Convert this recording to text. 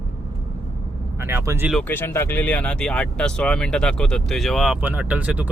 आणि आपण जी लोकेशन टाकलेली आहे ना, ती 8 तास 16 मिनटं दाखवतात. ते जेव्हा आपण अटल सेतू.